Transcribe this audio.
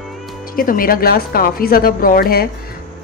ठीक है, तो मेरा ग्लास काफ़ी ज़्यादा ब्रॉड है।